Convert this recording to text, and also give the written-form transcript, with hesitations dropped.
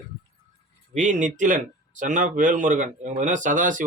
We Nithilan son of Velmurugan. இவங்க பார்த்தீங்கன்னா சதாசிவ.